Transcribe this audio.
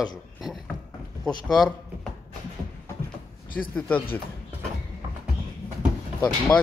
Кошкар, чистый таджик. Так, мазь.